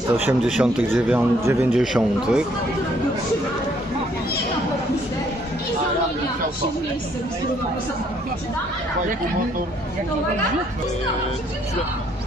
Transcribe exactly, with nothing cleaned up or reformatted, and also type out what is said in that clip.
osiemdziesiątych, dziewięćdziesiątych.